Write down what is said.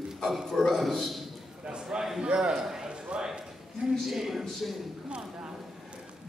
up for us. That's right. Yeah. That's right. You understand what I'm saying? Come on, Doc.